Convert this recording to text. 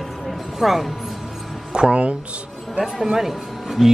Krones. Krones? That's the money.